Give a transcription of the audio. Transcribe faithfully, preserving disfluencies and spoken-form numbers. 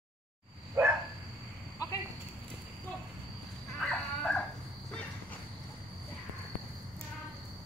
Okay, go. Switch. Come.